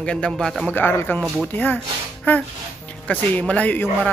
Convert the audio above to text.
Magandang bata. Mag-aaral kang mabuti, ha? Ha? Kasi malayo yung